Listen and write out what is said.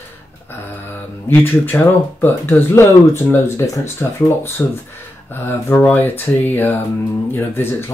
YouTube channel, but does loads and loads of different stuff, lots of variety, you know, visits.